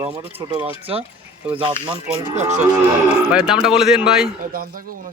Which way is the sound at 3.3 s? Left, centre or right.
Centre.